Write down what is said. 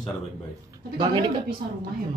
Secara baik-baik. Tapi kabarnya udah pisah rumah ya, Bang?